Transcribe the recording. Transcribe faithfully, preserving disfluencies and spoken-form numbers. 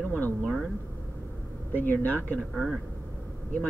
Don't want to learn, then you're not going to earn. You might.